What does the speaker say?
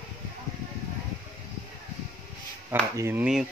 Nah, ini.